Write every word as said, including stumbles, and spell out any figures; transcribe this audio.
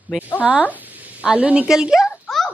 हाँ, आलू निकल गया।